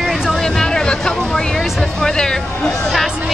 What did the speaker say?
It's only a matter of a couple more years before they're passing me.